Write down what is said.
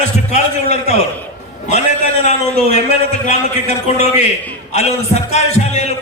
ಅಷ್ಟು ಕಾಳಜಿ ಉಳ್ಳಂತವರು. ಮೊನ್ನೆ ತಾನೇ ನಾನು ಒಂದು ಎಮ್ಮೆನತ ಗ್ರಾಮಕ್ಕೆ ಕರ್ಕೊಂಡೋಗಿ ಅಲ್ಲಿ ಒಂದು ಸರ್ಕಾರಿ ಶಾಲೆಯಲ್ಲೂ.